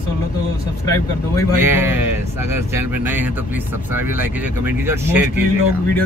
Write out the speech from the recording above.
Solo तो subscribe कर दो भाई भाई को। यस, अगर चैनल पे नए हैं तो please subscribe, like कीजिए, कमेंट कीजिए और शेयर कीजिएगा। लोग वीडियो।